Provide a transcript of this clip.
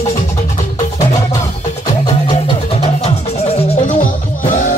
Olúwa.